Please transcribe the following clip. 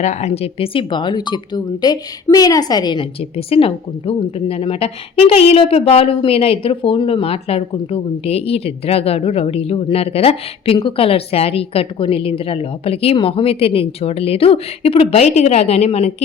అని చెప్పేసి బాలు చెప్తూ ఉంటే మీనా సరేనని చెప్పేసి నవ్వుకుంటూ ఉంటుందన్నమాట. ఇంకా ఈలోపే బాలు మీనా ఇద్దరు ఫోన్లో మాట్లాడుకుంటూ ఉంటే ఈ రుద్రగాడు రౌడీలు ఉన్నారు కదా, పింక్ కలర్ శారీ కట్టుకొని వెళ్ళిందిరా లోపలికి, మొహం అయితే నేను చూడలేదు, ఇప్పుడు బయటికి రాగానే మనకి.